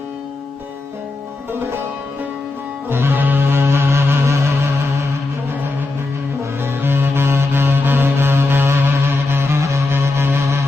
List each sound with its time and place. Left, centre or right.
2.9 s cello: right
3.4 s music: right
6.8 s music: right